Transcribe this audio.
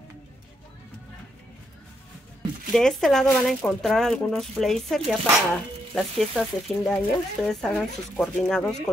De este lado van a encontrar algunos blazers ya para las fiestas de fin de año. Ustedes hagan sus coordinados con